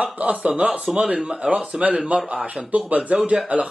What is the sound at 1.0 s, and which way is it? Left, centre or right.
Speech, centre.